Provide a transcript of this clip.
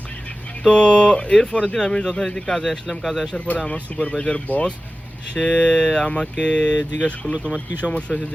তো এর পরের দিন আমি যথারীতি কাজে আসলাম। কাজে আসার পরে আমার সুপারভাইজার বস, সে আমাকে জিজ্ঞেস করলো তোমার কি সমস্যা হয়েছে।